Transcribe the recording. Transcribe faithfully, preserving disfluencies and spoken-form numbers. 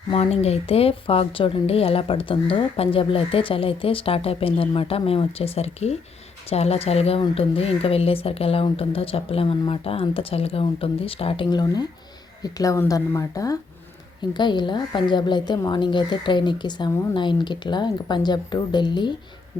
Morning అయితే fog చూడండి ఎలా పడుతుందో. పంజాబ్లో అయితే చలి అయితే స్టార్ట్ అయిపోయిందనమాట. మేము వచ్చేసరికి చాలా చలిగా ఉంటుంది. ఇంకా వెళ్ళేసరికి ఎలా ఉంటుందో చెప్పలేమన్నమాట, అంత చలిగా ఉంటుంది. స్టార్టింగ్లోనే ఇట్లా ఉందన్నమాట. ఇంకా ఇలా పంజాబ్లో అయితే మార్నింగ్ అయితే ట్రైన్ ఎక్కేసాము నైన్కి ఇట్లా. ఇంకా పంజాబ్ టు ఢిల్లీ.